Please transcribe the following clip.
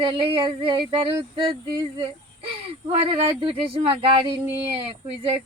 চলে গেছে, এই তার উত্তর দিয়েছে। পরে রাত 2টের সময় গাড়ি নিয়ে খুঁজে।